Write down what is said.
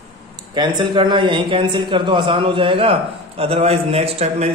Cancel करना यहीं cancel कर दो, आसान हो जाएगा, otherwise next step में।